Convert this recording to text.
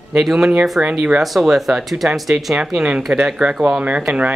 Nate Uman here for ND Wrestle with two-time state champion and Cadet Greco All-American